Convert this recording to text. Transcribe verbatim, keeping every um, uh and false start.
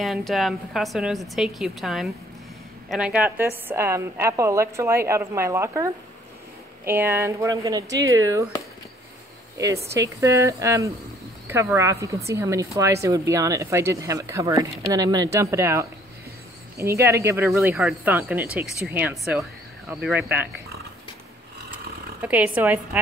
And um, Picasso knows it's hay cube time. And I got this um, apple electrolyte out of my locker. And what I'm gonna do is take the um, cover off. You can see how many flies there would be on it if I didn't have it covered. And then I'm gonna dump it out. And you gotta give it a really hard thunk, and it takes two hands, so I'll be right back. Okay, so I,